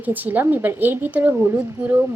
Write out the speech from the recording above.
রেখেছিলাম। এবার এর ভিতরে হলুদ গুঁড়ো,